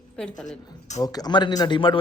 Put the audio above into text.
పెడతలేను. Okay, మరి నిన్న డిమార్ట్.